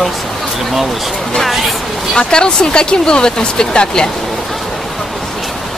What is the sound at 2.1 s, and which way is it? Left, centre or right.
Speech, centre.